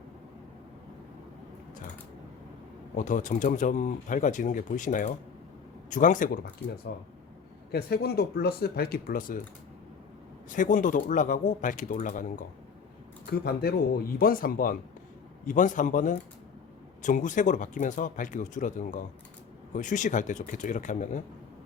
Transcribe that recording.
자, 더 점점점 밝아지는 게 보이시나요? 주광색으로 바뀌면서 그냥 색온도 플러스 밝기 플러스 색온도도 올라가고 밝기도 올라가는 거. 그 반대로 2번, 3번, 2번, 3번은 전구색으로 바뀌면서 밝기도 줄어드는 거. 그 휴식할 때 좋겠죠. 이렇게 하면은.